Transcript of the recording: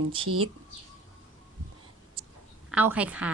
ชีส เอาไข่ข